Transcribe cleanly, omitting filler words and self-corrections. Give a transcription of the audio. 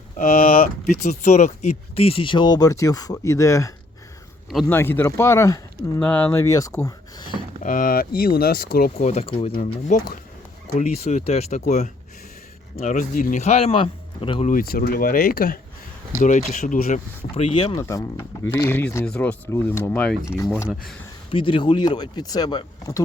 540 і 1000 обертів іде одна гідропара на навіску. І у нас коробка отак виведена на бок. Колісою теж такою. Роздільні гальма, регулюється рульова рейка. До речі, що дуже приємно, там різний зрост люди мають і можна підрегулювати під себе.